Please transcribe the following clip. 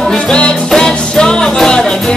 He's back that strong.